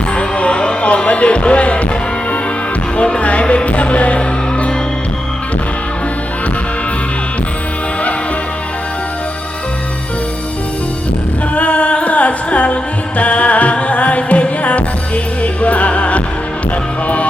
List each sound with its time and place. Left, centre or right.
0.2 s music: left
3.0 s music: left
3.4 s music: left
3.7 s music: left
11.5 s music: left